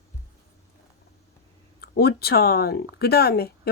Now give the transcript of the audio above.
5,000. 그 다음에.